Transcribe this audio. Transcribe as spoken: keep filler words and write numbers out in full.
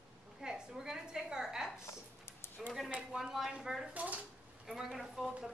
Okay, so we're gonna take our X and we're gonna make one line vertical, and we're gonna fold the